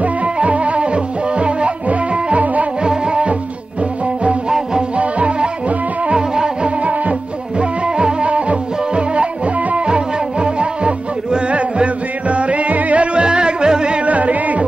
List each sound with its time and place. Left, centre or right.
0.0 s music: right
2.8 s music: right
4.5 s music: centre
4.9 s music: right
6.8 s music: right
14.0 s music: right